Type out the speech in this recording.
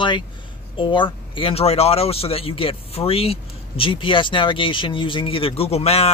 or Android Auto so that you get free GPS navigation using either Google Maps.